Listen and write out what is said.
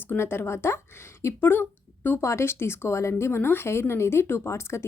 తీసుకున్న తర్వాత ఇప్పుడు 2 పార్ట్స్ తీసుకోవాలండి. మనం హెయిర్ అనేది 2 పార్ట్స్గా.